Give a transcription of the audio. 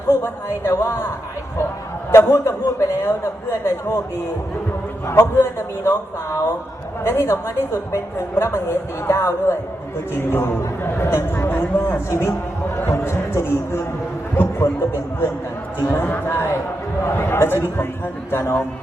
คู่พระไทยแต่ว่า จะพูดก็พูดไปแล้วนะเพื่อนน่ะโชคดี เพราะเพื่อนน่ะมีน้องสาว และที่สำคัญที่สุดเป็นถึงพระมเหสีเจ้าด้วย มันก็จริงอยู่ แต่ถึงแม้ว่าชีวิตของฉันจะดีขึ้น ทุกคนก็เป็นเพื่อนกันจริงไหม ใช่ และชีวิตของท่านจานอง